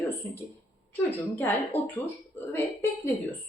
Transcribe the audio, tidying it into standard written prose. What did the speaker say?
Diyorsun ki çocuğum gel otur ve bekle diyorsun.